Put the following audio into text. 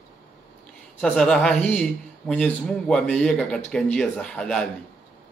Sasa raha hii Mwenyezi Mungu ameiweka katika njia za halali.